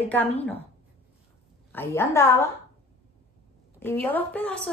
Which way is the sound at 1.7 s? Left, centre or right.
Centre.